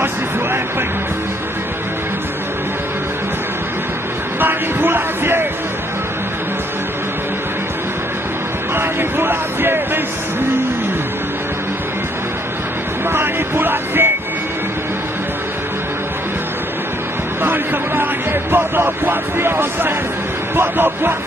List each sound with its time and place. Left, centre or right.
4.4 s a sound: right
8.7 s music: right
13.1 s music: right
17.4 s music: right
20.5 s speech: right